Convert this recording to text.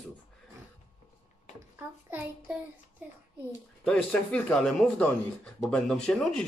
Okej, to jest chwila. To jeszcze chwilkę, ale mów do nich, bo będą się nudzić.